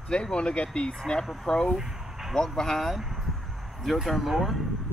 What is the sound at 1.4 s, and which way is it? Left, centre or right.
Speech, centre.